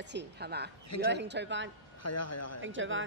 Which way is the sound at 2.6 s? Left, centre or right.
Right.